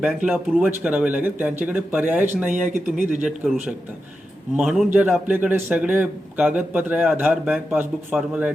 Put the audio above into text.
बँकला अप्रूव्हच करावे लागेल. त्यांच्याकडे पर्यायच नाही आहे की तुम्ही रिजेक्ट करू शकता. म्हणून जर आपल्याकडे सगळे कागदपत्र आहे, आधार, bank passbook, farmer.